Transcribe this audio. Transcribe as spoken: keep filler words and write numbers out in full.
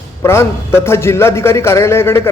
प्रांत तथा जिल्हाधिकारी कार्यालयाकडे.